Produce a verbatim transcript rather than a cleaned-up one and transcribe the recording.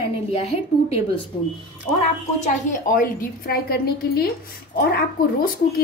मैंने लिया है to table spoon. और आपको चाहिए oil deep fry करने के लिए, और आपको रोस्ट कुकीज।